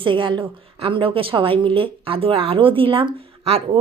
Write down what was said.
গেল। আমরা ওকে সবাই মিলে আদর আরও দিলাম। আর ও।